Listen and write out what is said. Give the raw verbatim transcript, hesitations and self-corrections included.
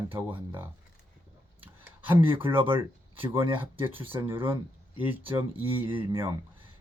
않다고 한다. 한미글로벌 직원의 합계 출산율은 일 점 이일 명.